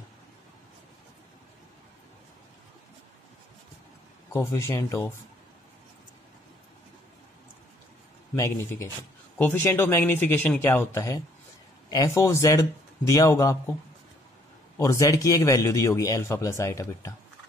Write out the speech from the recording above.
Coefficient of magnification. Coefficient of magnification क्या होता है, F of Z दिया होगा आपको और z की एक वैल्यू दी होगी alpha plus iota beta.